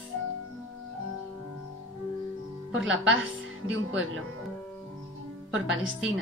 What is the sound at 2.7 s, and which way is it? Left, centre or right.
Speech, right.